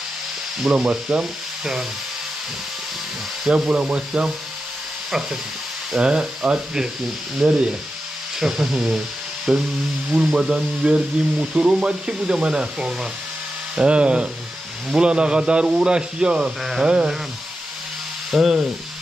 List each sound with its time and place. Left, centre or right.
0.6 s speech: right
3.5 s speech: right
6.0 s speech: right
8.4 s speech: centre
16.6 s speech: centre
18.3 s rub: centre